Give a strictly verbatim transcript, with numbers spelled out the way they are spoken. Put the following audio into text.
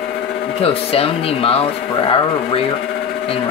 Go seventy miles per hour rear and